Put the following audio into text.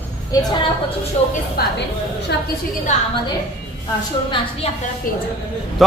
এছাড়া হচ্ছে শোকেস পাবেন। সবকিছু কিন্তু আমাদের শোরুমে আসলেই আপনারা পেয়ে যাবেন। তো।